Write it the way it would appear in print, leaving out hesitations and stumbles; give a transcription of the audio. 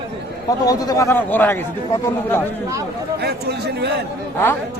কত বলতে মাথা আমার ঘর হয়ে গেছে, তুই কত নিবি লাস্ট? 40-এ নেবেন? হ্যাঁ।